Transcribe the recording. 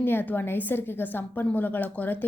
ಅಥವಾ ನೈಸರ್ಗಿಕ ಸಂಪನ್ಮೂಲಗಳ ಕೊರತೆ.